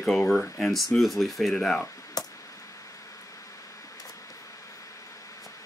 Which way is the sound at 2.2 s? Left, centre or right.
Left.